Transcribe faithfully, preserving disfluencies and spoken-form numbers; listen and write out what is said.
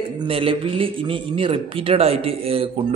നിലവിൽ ഇനി ഇനി റിപ്പീറ്റഡ് ആയിട്ട് കൊണ്ട്.